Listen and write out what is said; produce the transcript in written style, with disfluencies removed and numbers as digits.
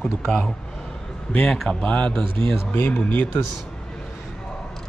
Do carro bem acabado, as linhas bem bonitas.